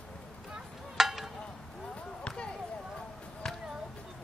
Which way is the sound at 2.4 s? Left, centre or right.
Centre.